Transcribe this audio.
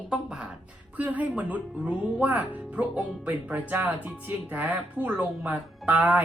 ต้องผ่าน เพื่อให้มนุษย์รู้ว่าพระองค์เป็นพระเจ้าที่เที่ยงแท้ผู้ลงมาตาย